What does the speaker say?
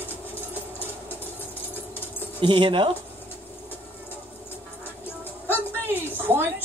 You know? Amazing! Quite.